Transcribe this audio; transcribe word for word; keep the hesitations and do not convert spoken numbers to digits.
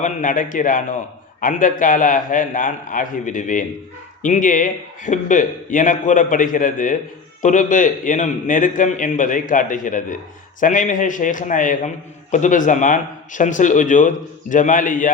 நடக்கிறானோ அந்த காலாக நான் ஆகிவிடுவேன். இங்கே ஹுப்பு என கூறப்படுகிறது குருபு எனும் நெருக்கம் என்பதை காட்டுகிறது. சங்கைமிகு ஷேഖ் நாயகம் குதுபு ஜமான் ஷம்சுல் உஜூத் ஜமாலியா.